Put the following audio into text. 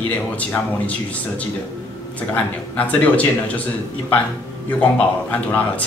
类或其他模拟器去设计的这个按钮。那这6件呢，就是一般月光宝盒、潘多拉盒。